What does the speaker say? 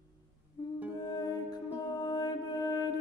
Make my bed.